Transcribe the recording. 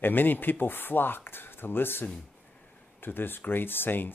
And many people flocked to listen to this great saint.